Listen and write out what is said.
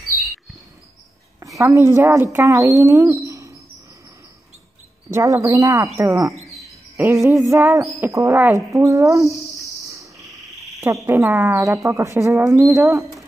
Famiglioli canarini, giallo brinato e lizard, e quello là è il pullo che appena da poco sceso dal nido.